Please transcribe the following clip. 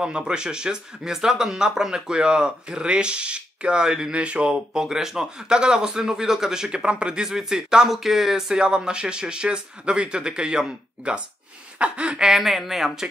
На број 66, ми е страв да направам некоја грешка или нешто погрешно. Така да во следно видео каде што ќе правам предизвици, таму ќе се јавам на 666 да видите дека имам газ. Е, не, неам, чекај.